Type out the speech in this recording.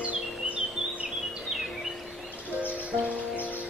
(no speech)